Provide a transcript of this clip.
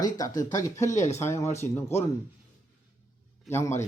따뜻하게 편리하게 사용할 수 있는 그런 양말입니다.